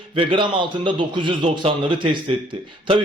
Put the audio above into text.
Ve gram altında 990'ları test etti. Tabii.